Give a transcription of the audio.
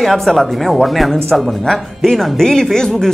Apps எல்லாத்தையுமே உடனே uninstall பண்ணுங்க. டேய், நான் டெய்லி ஃபேஸ்புக்.